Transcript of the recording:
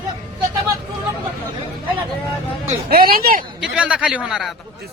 कितव्यांदा खाली होणार आहे आता?